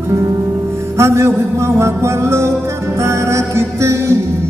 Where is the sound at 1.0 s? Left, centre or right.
Right.